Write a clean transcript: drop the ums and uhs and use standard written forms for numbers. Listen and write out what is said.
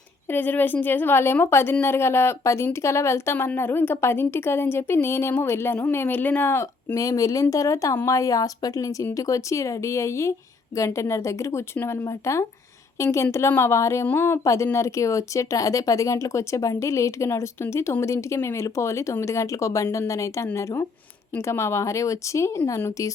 Reservation చేసి వాళ్ళేమో 10:30 అలా 10ంటికలా వెళ్తామన్నారు. ఇంకా 10ంటికి కదని చెప్పి నేనేమో వెళ్ళాను. మేము వెళ్ళిన తర్వాత అమ్మాయి హాస్పిటల్ నుంచి ఇంటికి వచ్చి రెడీ అయ్యి గంటన్నర దగ్గర కూర్చున్నాం అనమాట. ఇంకెంతలో మా వారేమో 10:30కి వచ్చే అదే 10 గంటలకు వచ్చే బండి లేట్గా నడుస్తుంది, 9ంటికి మేము వెళ్ళిపోవాలి, 9 గంటలకు ఒక బండి ఉందని అయితే అన్నారు. ఇంకా మా వారే వచ్చి నన్ను.